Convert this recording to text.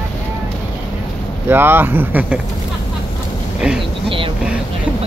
Dạ.